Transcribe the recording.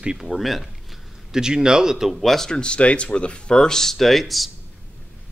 People were men. Did you know that the western states were the first states?